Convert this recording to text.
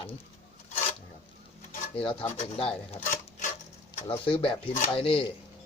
นะครับ นี่เราทำเองได้นะครับ เราซื้อแบบพิมพ์ไปนี่